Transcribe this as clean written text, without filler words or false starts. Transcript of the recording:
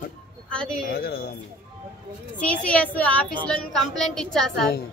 అది సిసిఎస్ ఆఫీస్లో నేను కంప్లైంట్ ఇచ్చా సార్.